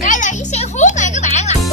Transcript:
Đây là chiếc xe hút này các bạn.